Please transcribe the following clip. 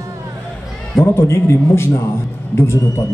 Ono to někdy možná dobře dopadne.